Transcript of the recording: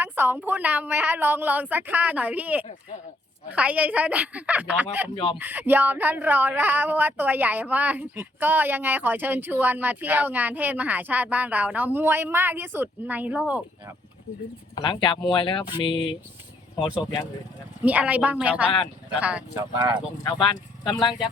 ทั้งสองผู้นำไหมคะลองสักท่าหน่อยพี่ ใครจะชนะ ยอมครับผมยอม ยอมท่านรองนะคะ เพราะว่าตัวใหญ่มาก ก็ยังไงขอเชิญชวนมาเที่ยวงานเทศมหาชาติบ้านเราเนาะมวยมากที่สุดในโลก หลังจากมวยแล้วครับมี มหรสพอย่างอื่นครับ มีอะไรบ้างไหมคะ ชาวบ้านนะครับ ค่ะ ชาวบ้าน วงชาวบ้านกำลังจะ